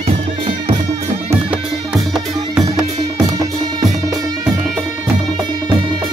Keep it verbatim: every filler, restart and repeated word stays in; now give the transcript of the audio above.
(no speech)